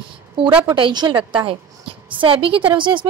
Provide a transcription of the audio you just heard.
पूरा पोटेंशियल रखता है। सेबी की तरफ से इसमें।